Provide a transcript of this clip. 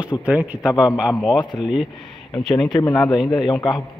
O tanque estava à mostra ali, eu não tinha nem terminado ainda, e é um carro.